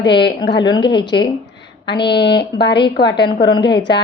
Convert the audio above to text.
घालून घ्यायचे आणि बारीक वाटण करून घ्यायचं.